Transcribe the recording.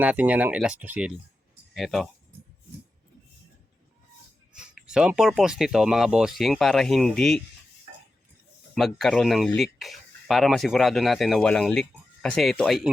Natin yan ng Elastoseal. Ito. So ang purpose nito, mga bossing, para hindi magkaroon ng leak. Para masigurado natin na walang leak. Kasi ito ay